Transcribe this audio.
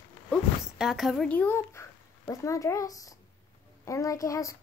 Oops, I covered you up with my dress. And like it has